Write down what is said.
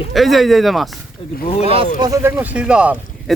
এই যে, এই যে, এই যে মাছ। মাছ পাশে দেখলো সিজার।